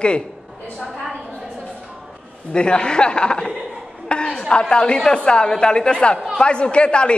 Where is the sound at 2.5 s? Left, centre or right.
Left.